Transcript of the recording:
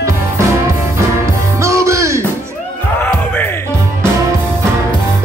Newbies! Newbies!